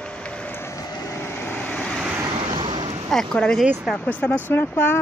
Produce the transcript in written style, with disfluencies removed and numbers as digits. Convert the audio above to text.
Ecco, l'avete vista? Questa massuna qua.